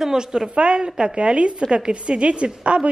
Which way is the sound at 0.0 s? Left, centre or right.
Centre.